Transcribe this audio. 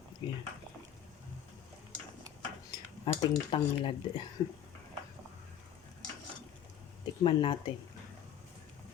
Ayan. Ating tanglad. Tikman natin.